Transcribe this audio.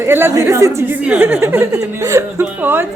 എല്ലാം നിരസിച്ചിരിക്കുന്നു. ഫോൺ.